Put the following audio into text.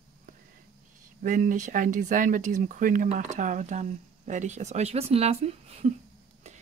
Wenn ich ein Design mit diesem Grün gemacht habe, dann werde ich es euch wissen lassen.